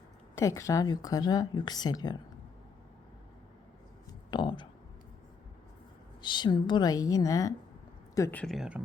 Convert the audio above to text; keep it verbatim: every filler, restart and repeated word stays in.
Tekrar yukarı yükseliyorum. Doğru. Şimdi burayı yine götürüyorum.